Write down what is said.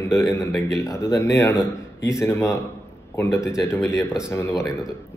ഉണ്ട് എന്നുണ്ടെങ്കിൽ അത് തന്നെയാണ് ഈ സിനിമ കൊണ്ടെത്തിച്ച ഏറ്റവും വലിയ പ്രശ്നമെന്ന് പറയുന്നത്.